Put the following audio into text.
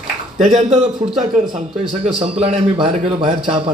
त्याच्यानंतर पुढचा कर सांगतो. हे सगळं संपलं आणि आम्ही बाहेर गेलो, बाहेर चहा पाणी.